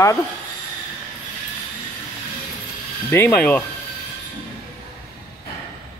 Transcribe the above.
Bem maior.